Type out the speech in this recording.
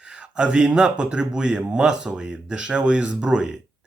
А війна потребує масової дешевої зброї.